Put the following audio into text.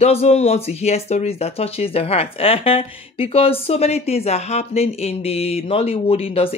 Doesn't want to hear stories that touches the heart because so many things are happening in the Nollywood industry.